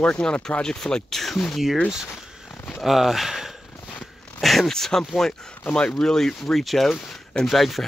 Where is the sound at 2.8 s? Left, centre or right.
Centre.